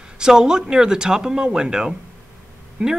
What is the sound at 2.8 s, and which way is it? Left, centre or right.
Speech, right.